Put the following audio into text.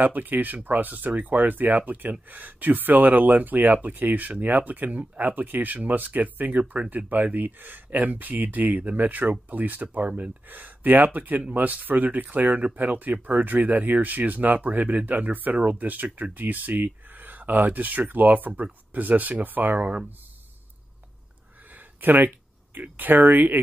Application process that requires the applicant to fill out a lengthy application. The applicant application must get fingerprinted by the MPD, the Metro Police Department. The applicant must further declare under penalty of perjury that he or she is not prohibited under federal district or DC district law from possessing a firearm. Can I carry a